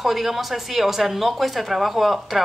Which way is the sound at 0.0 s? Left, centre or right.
Centre.